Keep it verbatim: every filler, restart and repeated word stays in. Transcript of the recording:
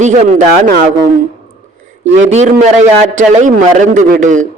அதிகம்தான் ஆகும். எதிர்மறையாற்றலை மறந்துவிடு.